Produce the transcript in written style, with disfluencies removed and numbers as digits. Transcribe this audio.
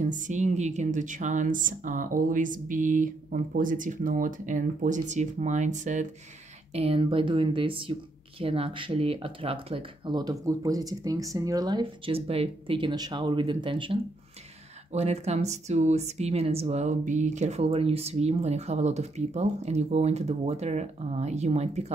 Can sing, you can do chants, always be on positive note and positive mindset. And by doing this, you can actually attract like a lot of good positive things in your life just by taking a shower with intention. When it comes to swimming as well, be careful when you swim. When you have a lot of people and you go into the water, you might pick up.